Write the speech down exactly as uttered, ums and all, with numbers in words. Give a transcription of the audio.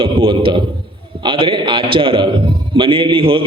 ತಪ್ಪು ಅಂತ. ಆದರೆ ಆಚಾರ ಮನೆಯಲ್ಲಿ ಹೋಗಿ.